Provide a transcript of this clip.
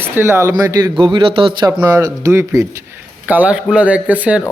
Still আলমারিটির গভীরতা হচ্ছে আপনার 2 ফিট। কালারগুলো দেখতেছেন।